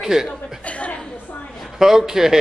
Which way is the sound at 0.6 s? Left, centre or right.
Left.